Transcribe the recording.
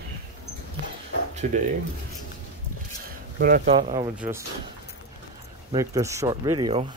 Today, but I thought I would just make this short video.